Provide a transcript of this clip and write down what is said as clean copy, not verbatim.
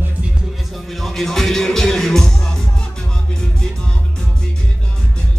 Situation, you know, it's really, really rough.